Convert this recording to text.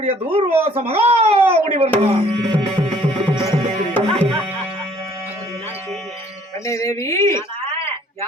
தூர்வாச மகா முனிவர். கண்ணே தேவி.